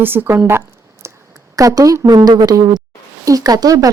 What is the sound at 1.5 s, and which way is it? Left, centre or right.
Speech, right.